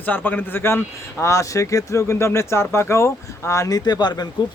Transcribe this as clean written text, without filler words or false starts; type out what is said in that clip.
চার পাকা নিতে চান, সেক্ষেত্রেও কিন্তু আপনি চার পাকাও নিতে পারবেন। খুব।